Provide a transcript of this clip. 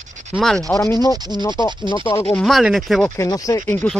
Mal, ahora mismo noto algo mal en este bosque, no sé, incluso.